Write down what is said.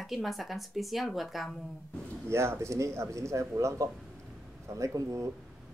Masakan spesial buat kamu. Iya, habis ini saya pulang kok. Assalamualaikum, Bu.